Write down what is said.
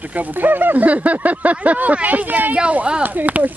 A couple times. I know I ain't gonna go up.